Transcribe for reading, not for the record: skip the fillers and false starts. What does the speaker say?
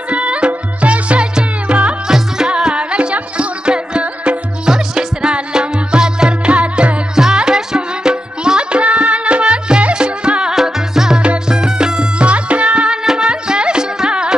زه، تشه چې واپس لاړه شم کور ته زه، مړ شي سره لمبه درته د کاره شم، ما ګرانه منګی شو را ګزاره شم، ما ګرانه منګی شو را.